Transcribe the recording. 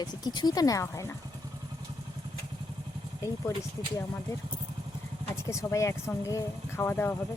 কিছুই তো নেওয়া হয় না। এই পরিস্থিতি আমাদের। আজকে সবাই একসঙ্গে খাওয়া দাওয়া হবে।